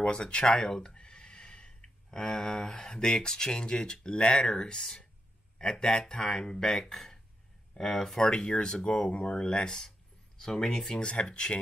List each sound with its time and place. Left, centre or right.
0.0 s speech: left